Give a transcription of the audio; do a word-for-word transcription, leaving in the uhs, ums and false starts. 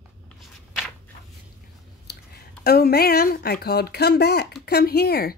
Oh man, I called, come back, come here.